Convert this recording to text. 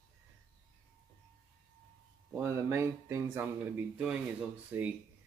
One of the main things I'm going to be doing is obviously